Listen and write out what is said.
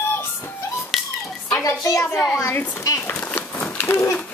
I got the other ones.